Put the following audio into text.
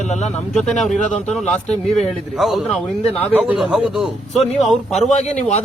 ಅಲ್ಲ, ನಮ್ ಜೊತೆನೆ ಅವ್ರು ಇರೋದು ಅಂತ ಲಾಸ್ಟ್ ಟೈಮ್ ನೀವೇ ಹೇಳಿದ್ರಿ. ಹೌದು, ಅವ್ರ ಹಿಂದೆ ನಾವೇ ಇದ್ದೀವಿ ಅಂತ. ಹೌದು. ಸೊ ನೀವು ಅವ್ರ ಪರವಾಗಿ ನೀವು.